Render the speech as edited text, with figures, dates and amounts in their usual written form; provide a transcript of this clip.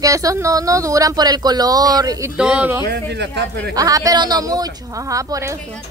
Que esos no duran por el color y todo. Pueden dilatar, pero es que Ajá, pero no mucho. Ajá, por eso.